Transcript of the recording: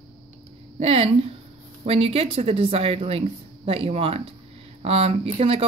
Then, when you get to the desired length that you want, you can let go.